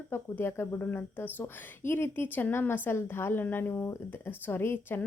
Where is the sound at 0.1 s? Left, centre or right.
Left.